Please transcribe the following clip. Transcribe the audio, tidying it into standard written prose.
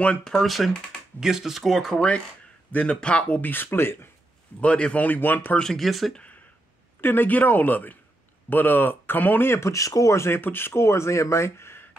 One person gets the score correct, then the pot will be split. But if only one person gets it, then they get all of it. But come on in, put your scores in, put your scores in, man.